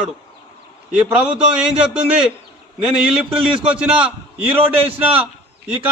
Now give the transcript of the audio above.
ఈ ప్రభుత్వం ఏం చెప్తుంది? నేను ఈ లిఫ్టులు తీసుకొచ్చినా, ఈ రోడ్డు వేసినా, ఈ